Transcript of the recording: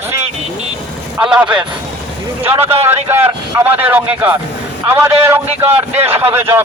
আল্লাহ হাফেজ। জনতার অধিকার আমাদের অঙ্গীকার, আমাদের অঙ্গীকার, দেশ হবে।